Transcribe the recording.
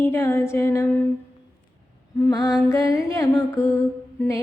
నీరాజనం. మాంగళ్యముకు.